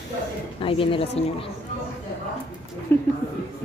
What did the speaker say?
Ahí viene la señora.